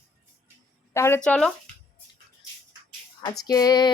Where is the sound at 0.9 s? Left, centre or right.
Centre.